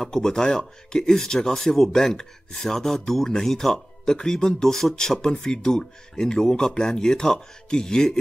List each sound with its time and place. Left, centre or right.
0.0 s speech: centre